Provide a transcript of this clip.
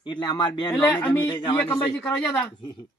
એટલે અમાર બેન નોમે એટલે અમે જમી થઈ જવાની છે. અંબાજી કરવા ગયા હતા.